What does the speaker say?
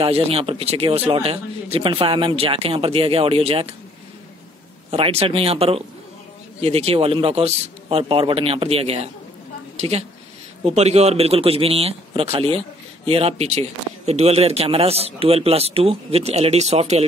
Charger यहाँ पर पीछे की ओर स्लॉट है, 3.5 mm जैक है यहाँ पर दिया गया, audio Jack. Right side में यहाँ पर ये देखिए वॉल्यूम रॉकर्स और पावर बटन यहाँ पर दिया गया है, ठीक है। ऊपर की ओर बिल्कुल कुछ भी नहीं है, पूरा खाली है। ये रहा पीछे, ये dual rear cameras 12+2 with LED soft।